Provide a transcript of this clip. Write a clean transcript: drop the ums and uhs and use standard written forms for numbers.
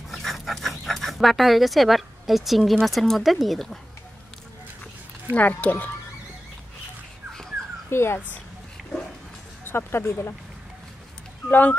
বাটা হয়ে গেছে, এবার এই চিংড়ি মাছের মধ্যে দিয়ে দেবো নারকেল, পেঁয়াজ সবটা দিয়ে দিলাম, লঙ্কা।